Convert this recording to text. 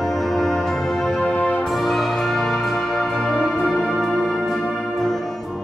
(no speech)